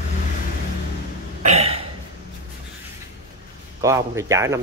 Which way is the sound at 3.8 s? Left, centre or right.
Centre.